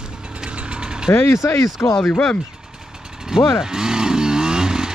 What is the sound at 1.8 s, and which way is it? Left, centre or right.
Speech, left.